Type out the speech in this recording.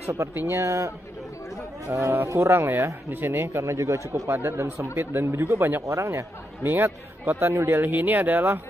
Sepertinya kurang ya di sini karena juga cukup padat dan sempit dan juga banyak orangnya. Ingat, kota New Delhi ini adalah